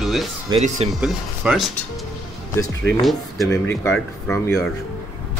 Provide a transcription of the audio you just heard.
Do is very simple. First, just remove the memory card from your